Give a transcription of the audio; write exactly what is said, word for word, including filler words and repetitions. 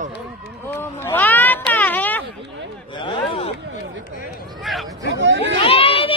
What the hell?